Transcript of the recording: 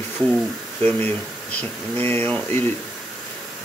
Food, feel me? I mean, you don't eat it.